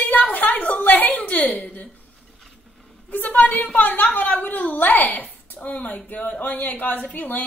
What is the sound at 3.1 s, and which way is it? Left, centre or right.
A woman's voice, left.